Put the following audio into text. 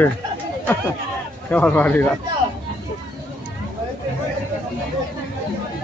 Qué barbaridad.